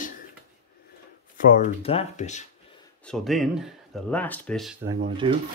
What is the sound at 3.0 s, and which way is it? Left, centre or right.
Speech, centre.